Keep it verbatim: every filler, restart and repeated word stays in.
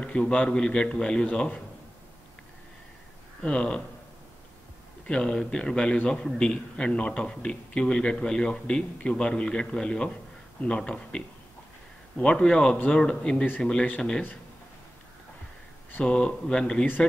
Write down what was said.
Q bar will get values of uh, uh, values of D and not of D. Q will get value of D, Q bar will get value of not of D. What we have observed in the simulation is, so when reset